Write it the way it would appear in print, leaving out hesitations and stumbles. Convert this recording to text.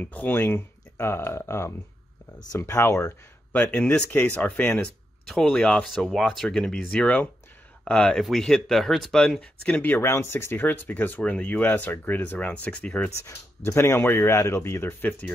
Pulling some power. But in this case, our fan is totally off, so watts are going to be 0. If we hit the hertz button, it's going to be around 60 hertz because we're in the US, our grid is around 60 hertz. Depending on where you're at, it'll be either 50 or